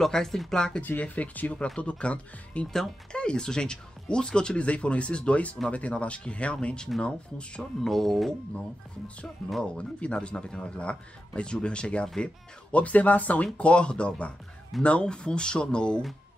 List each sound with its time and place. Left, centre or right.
0.0 s speech: centre
1.1 s speech: left
1.8 s speech: left
2.6 s speech: centre
3.1 s speech: left
7.8 s speech: centre
8.5 s speech: left
12.7 s speech: left